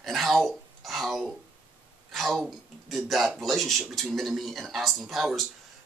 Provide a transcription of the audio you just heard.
And how did that relationship between Mini-Me and Austin Powers